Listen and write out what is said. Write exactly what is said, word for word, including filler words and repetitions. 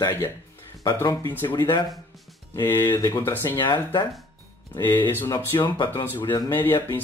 Patrón PIN seguridad eh, de contraseña alta eh, es una opción, patrón seguridad media, PIN.